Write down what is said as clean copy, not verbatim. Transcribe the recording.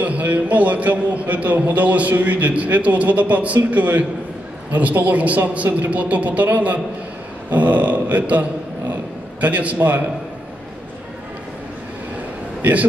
И мало кому это удалось увидеть. Это вот водопад Цирковый, расположен в самом центре плато Путорана. Это конец мая. Если